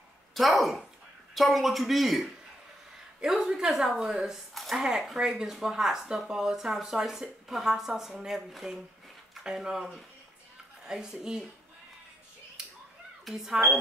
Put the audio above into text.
Tell them. Tell them what you did. It was because I had cravings for hot stuff all the time, so I used to put hot sauce on everything. And I used to eat these hot.